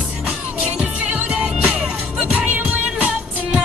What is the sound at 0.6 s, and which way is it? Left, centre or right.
Music, right.